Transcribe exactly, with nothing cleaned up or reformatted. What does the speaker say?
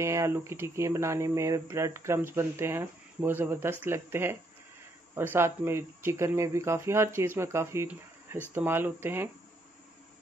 आलू की टिक्कियाँ बनाने में ब्रेड क्रम्स बनते हैं, बहुत ज़बरदस्त लगते हैं। और साथ में चिकन में भी काफ़ी, हर चीज़ में काफ़ी इस्तेमाल होते हैं।